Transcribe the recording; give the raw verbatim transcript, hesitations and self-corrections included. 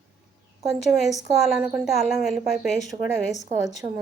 కొంచెం వేసుకోవాలనుకుంటే అల్లం వెల్లిపాయ పేస్ట్ కూడా వేసుకోవచ్చు.